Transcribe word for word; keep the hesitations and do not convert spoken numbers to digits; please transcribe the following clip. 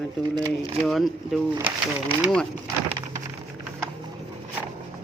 มาดูเลยย้อนดูสองงวด